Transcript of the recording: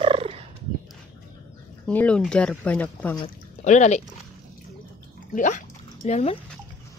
Ini lonjar banyak banget. Oleh kali. Beli ah, lihat man.